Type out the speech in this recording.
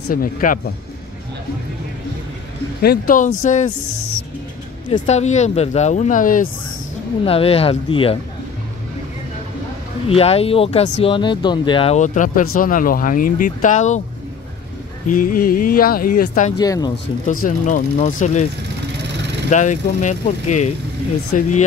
Se me escapa. Entonces, está bien, ¿verdad? Una vez al día. Y hay ocasiones donde a otras personas los han invitado y están llenos. Entonces no se les da de comer porque ese día.